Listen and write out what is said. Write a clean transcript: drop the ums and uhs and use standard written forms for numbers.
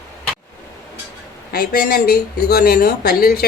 అయిపోయిందండి. ఇదిగో నేను పల్లీల.